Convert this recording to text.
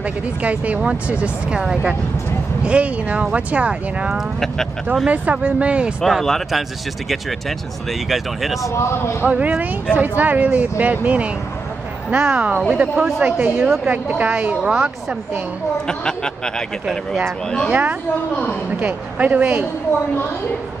Like these guys, they want to just kind of like, hey, watch out, don't mess up with me. Stuff. Well, a lot of times it's just to get your attention so that you guys don't hit us. Oh, really? Yeah. So it's not really bad meaning. Now, with a pose like that, you look like the guy rocks something. I get that every once in a while. Yeah? Okay. By the way,